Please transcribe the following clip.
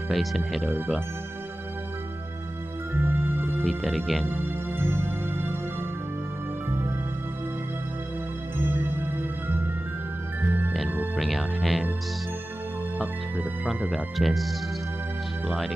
Face and head over. Repeat that again. Then we'll bring our hands up through the front of our chest, sliding.